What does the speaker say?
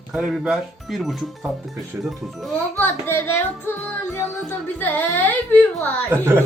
Karabiber, 1,5 tatlı kaşığı da tuz var. Baba, dereotunun yanında bir de ev mi var?